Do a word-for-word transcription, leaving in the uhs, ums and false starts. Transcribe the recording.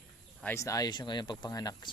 Ayos na ayos yung kanyang pagpanganak.